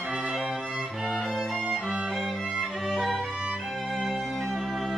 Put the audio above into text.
(no speech)